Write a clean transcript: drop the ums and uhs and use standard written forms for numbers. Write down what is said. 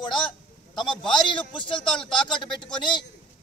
కూడా తమ భార్యలు పుస్తకాలు తాకట్టు పెట్టుకొని.